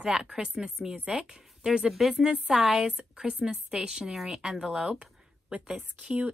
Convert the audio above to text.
That Christmas Music. There's a business size Christmas stationery envelope with this cute